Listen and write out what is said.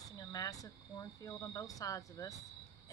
A massive cornfield on both sides of us.